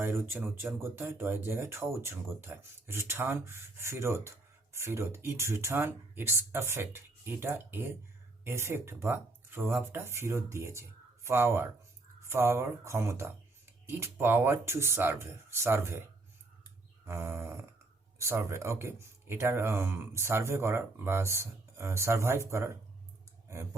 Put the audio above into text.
এর উচ্চারণ উচ্চারণ করতে হয়, টয়ের জায়গায় ঠ উচ্চারণ করতে হয়। রিটার্ন ফেরত, ফেরত। It return its effect, এটা এর এফেক্ট বা প্রভাবটা ফেরত দিয়েছে। পাওয়ার, পাওয়ার ক্ষমতা। It power to survive, okay, এটার সার্ভে করার বা সার্ভাইভ করার।